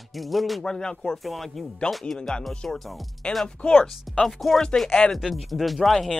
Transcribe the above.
You literally running down court feeling like you don't even got no shorts on. And of course they added the dry hand.